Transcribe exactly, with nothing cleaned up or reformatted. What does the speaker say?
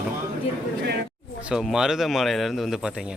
So மருதமலையிலேருந்து வந்து பார்த்தீங்கன்னா.